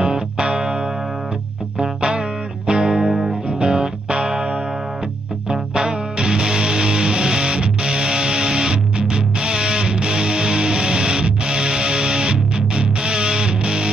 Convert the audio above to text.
(no speech)